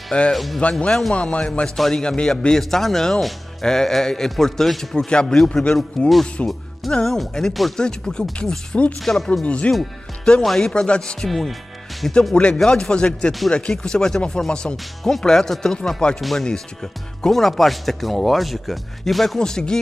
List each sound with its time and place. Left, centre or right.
0.3 s speech: centre
0.6 s speech: centre
1.8 s speech: centre
9.0 s speech: centre
10.7 s speech: centre
11.2 s speech: centre
16.2 s speech: centre